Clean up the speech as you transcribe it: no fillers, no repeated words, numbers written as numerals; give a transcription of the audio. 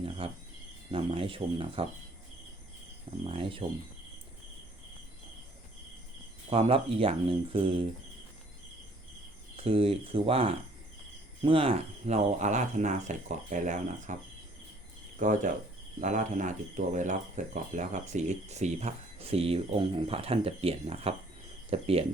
นะครับ นำมาให้ชมนะครับ นำมาให้ชม ความลับอีกอย่างหนึ่งคือว่า เมื่อเราอาราธนาใส่กรอบไปแล้วนะครับ ก็จะอาราธนาติดตัวไปรับใส่กรอบแล้วครับสีองค์ของพระท่านจะเปลี่ยนนะครับ จะเปลี่ยน